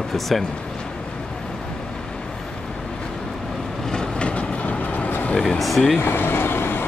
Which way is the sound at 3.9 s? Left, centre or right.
Centre.